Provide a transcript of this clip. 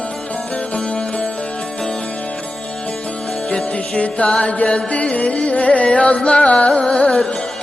Gitti şita geldi yazlar.